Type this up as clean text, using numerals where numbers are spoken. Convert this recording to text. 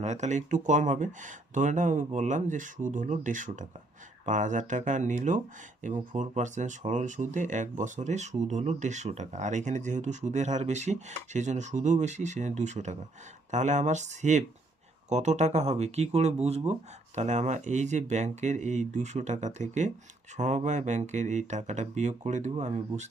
হয়, তাহলে একটু কম হবে। ধরে নাও আমি বললাম যে সুদ হলো 150 টাকা, 5,000 টাকা নিল এবং 4% সরল সুদে এক বছরে সুদ হলো 150 টাকা। আর এখানে যেহেতু সুদের হার বেশি, সেই জন্য সুদও বেশি, সেই জন্য 200 টাকা। তাহলে আমার সেভ কত টাকা হবে কি করে বুঝবো? তাহলে আমার এই যে ব্যাংকের এই 200 টাকা থেকে সমবায় ব্যাংকের এই টাকাটা বিয়োগ করে দেবো, আমি বুঝতে।